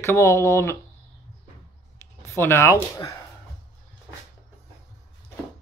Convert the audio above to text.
Them all on for now.